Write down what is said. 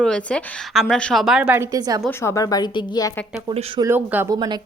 রয়েছে। আমরা সবার বাড়িতে যাব, সবার বাড়িতে গিয়ে এক একটা করে শ্লোক গাবো, মানে।